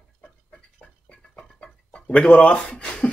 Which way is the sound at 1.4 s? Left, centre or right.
Left.